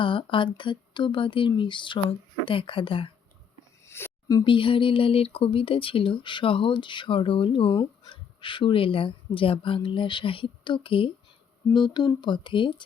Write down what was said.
আধ্যাত্মবাদের মিশ্রণ দেখা দেয়। বিহারীলালের কবিতা ছিল সহজ, সরল ও সুরেলা, যা বাংলা সাহিত্যকে নতুন পথে।